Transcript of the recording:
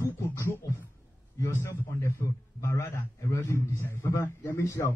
Full control of yourself on the field, but rather a referee will decide. Papa, Nyame nhyira wo.